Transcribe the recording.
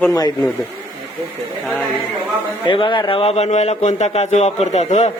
पण माहित नव्हतं. हा. हे बघा, रवा बनवायला कोणता काजू वापरतात हो.